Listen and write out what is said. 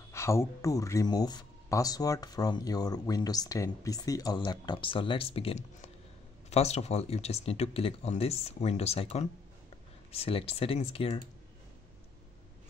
How to remove password from your Windows 10 PC or laptop. So let's begin. First of all, you just need to click on this Windows icon, select settings gear.